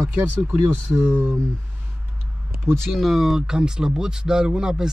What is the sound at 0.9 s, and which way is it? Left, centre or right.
Speech, right.